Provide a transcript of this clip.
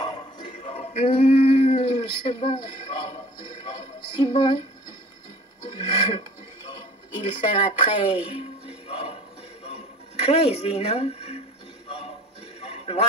C'est bon. Si bon. Il sera très crazy, non?